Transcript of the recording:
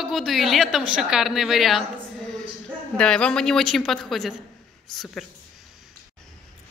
Погоду и летом шикарный вариант. Да, и вам они очень подходят. Супер.